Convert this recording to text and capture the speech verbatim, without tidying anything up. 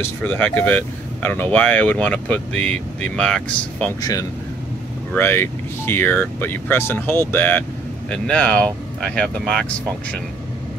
Just for the heck of it, I don't know why I would want to put the, the MOX function right here, but you press and hold that, and now I have the MOX function.